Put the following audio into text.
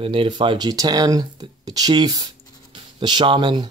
The Native 5G10, the Chief, the Shaman,